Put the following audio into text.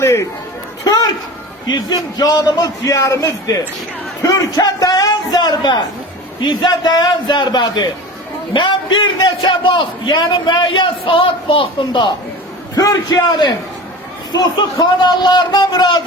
Türk bizim canımız, ciyərimizdir. Türkə dəyən zərbə bizə dəyən zərbədir. Mən bir neçə vaxt, yəni müəyyən saat vaxtında Türkiyənin xüsusi kanallarına müraciət.